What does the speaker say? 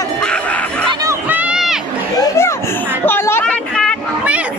สนุกมาก หัวเราะกันไม่